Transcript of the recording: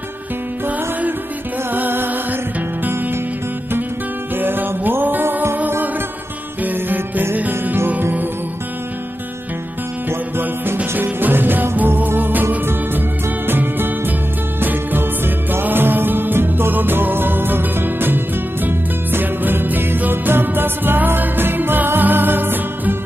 Palpitar de amor eterno. Cuando al fin llegó el amor, le causé tanto dolor. Si han vertido tantas lágrimas.